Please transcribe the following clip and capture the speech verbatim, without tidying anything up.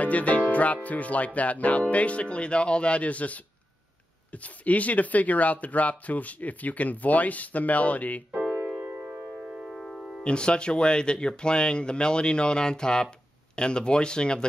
I did the drop twos like that. Now, basically, the, all that is is it's easy to figure out the drop twos if you can voice the melody in such a way that you're playing the melody note on top and the voicing of the